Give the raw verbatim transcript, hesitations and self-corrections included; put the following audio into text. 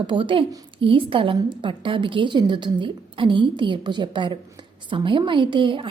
పోతే ఈ స్థలం పట్టాభికే చెందుతుంది అని తీర్పు చెప్పారు. సమయం అయితే.